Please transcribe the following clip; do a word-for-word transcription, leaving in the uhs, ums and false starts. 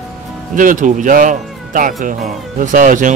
这个土比较大颗哈，就稍微先。